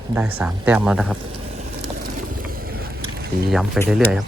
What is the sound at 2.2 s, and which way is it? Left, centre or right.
Boat, right.